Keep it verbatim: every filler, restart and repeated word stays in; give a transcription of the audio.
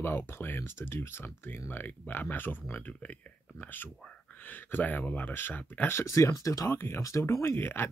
About plans to do something like, but I'm not sure if I'm gonna do that yet. I'm not sure because I have a lot of shopping. I should see. I'm still talking. I'm still doing it. I,